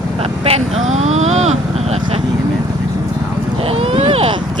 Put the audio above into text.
ปลาแป้นอ๋อเอาละค่ะ นี่เห็นไหมเป็นกุ้งขาว เออ